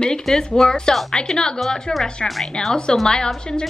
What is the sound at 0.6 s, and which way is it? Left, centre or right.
A woman's voice, centre.